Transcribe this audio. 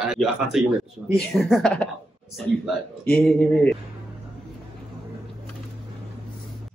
Yeah, I can't tell you. Yeah. It's not you black, bro. Yeah.